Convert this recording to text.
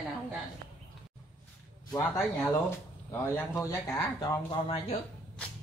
Qua tới nhà luôn rồi ăn thua giá cả cho ông coi mai trước.